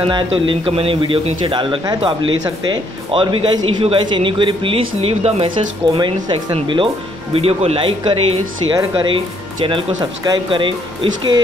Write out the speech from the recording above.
है तो लिंक मैंने वीडियो के नीचे डाल रखा है, तो आप ले सकते हैं। और भी guys if you guys any query please leave the message comment section below. Video को लाइक करें, शेयर करें, चैनल को सब्सक्राइब करें। इसके।